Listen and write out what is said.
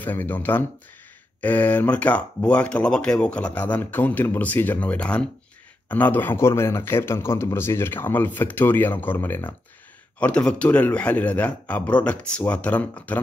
Fahmi doontaan. Marka bugaagta laba qeyb oo kala qaadan, counting procedurena way dhahaan. Anna hadda waxaan ku hormaraynaa qeybtan counting procedureka camal factorial aan ku hormaraynaa. Horta factorial waxaa la yihahdaa products, waa taran.